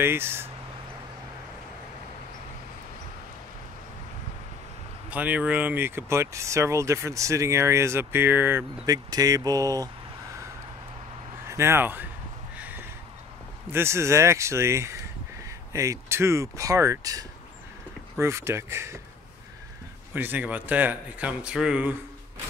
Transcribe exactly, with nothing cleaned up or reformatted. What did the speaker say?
Space. Plenty of room. You could put several different sitting areas up here, big table. Now, this is actually a two-part roof deck. What do you think about that? You come through.